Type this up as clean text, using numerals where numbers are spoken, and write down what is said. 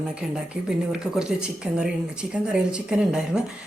ഒക്കെ ഉണ്ടാക്കി. പിന്നെ ഇവർക്ക് കുറച്ച് ചിക്കൻ കറി ഉണ്ട്. ചിക്കൻ കറിയിൽ ചിക്കൻ ഉണ്ടായിരുന്നു.